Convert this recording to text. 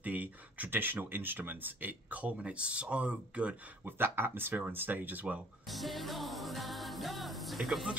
The traditional instruments, it culminates so good with that atmosphere on stage as well.